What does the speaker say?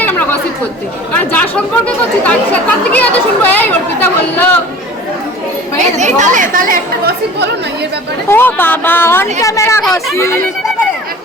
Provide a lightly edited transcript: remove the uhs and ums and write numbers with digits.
আমরা গসিপ করতে, কারণ যার সম্পর্কে করছি তার থেকেই হয়তো শুনবো, এই অর্পিতা বললো। তাহলে একটা গসিপ বলো না ইয়ের ব্যাপারে। ও বাবা, on camera gossip.